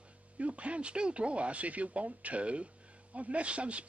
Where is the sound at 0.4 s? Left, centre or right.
Right.